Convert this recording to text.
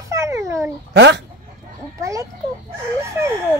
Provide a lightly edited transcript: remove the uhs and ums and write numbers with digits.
Nun. Ha? Palit ko ano ron.